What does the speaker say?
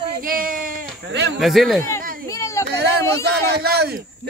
Decirle. Miren lo que queremos a la Gladys.